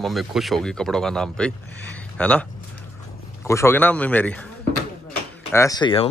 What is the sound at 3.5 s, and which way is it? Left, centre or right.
Speech, centre.